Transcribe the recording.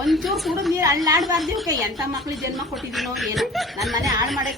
ಒಂಚೂರು ಕುಡಿದ್ ನೀರು ಅಳ್ಳಾಡ್ಬಾರ್ದು ಇವಕ್ಕೆ. ಎಂತ ಮಕ್ಳಿಗೆ ಜನ್ಮ ಕೊಟ್ಟಿದ್ದೀನೋ ಏನೋ. ನನ್ನ ಮನೆ ಹಾಳು ಮಾಡಕ್ಕೆ.